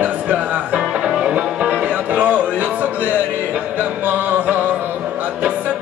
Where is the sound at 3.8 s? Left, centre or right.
Right.